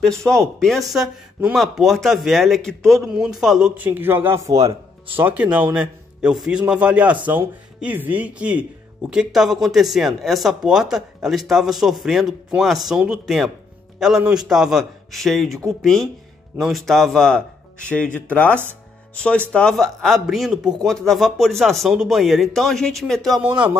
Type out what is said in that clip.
Pessoal, pensa numa porta velha que todo mundo falou que tinha que jogar fora. Só que não, né? Eu fiz uma avaliação e vi que o que estava acontecendo? Essa porta, ela estava sofrendo com a ação do tempo. Ela não estava cheia de cupim, não estava cheia de traça, só estava abrindo por conta da vaporização do banheiro. Então a gente meteu a mão na